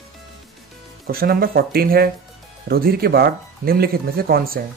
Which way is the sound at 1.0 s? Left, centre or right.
Right.